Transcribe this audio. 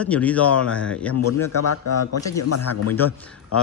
Rất nhiều lý do là em muốn các bác có trách nhiệm mặt hàng của mình thôi.